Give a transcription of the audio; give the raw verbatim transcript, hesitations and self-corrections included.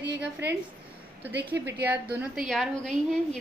करिएगा फ्रेंड्स। तो देखिए बिटिया दोनों तैयार हो गई हैं। ये।